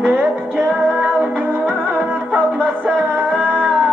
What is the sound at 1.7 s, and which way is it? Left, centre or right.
Music, right.